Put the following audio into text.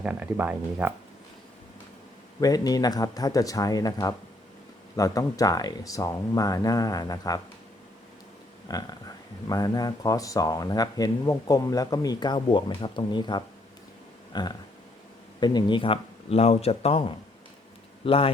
การอธิบายอย่างนี้ครับ เวทนี้นะครับถ้าจะใช้นะครับ เราต้องจ่าย 2 mana นะครับ mana cost 2นะครับ เห็นวงกลมแล้วก็มี 9 บวกไหมครับตรงนี้ครับเป็นอย่างนี้ครับ เราจะต้อง ไล่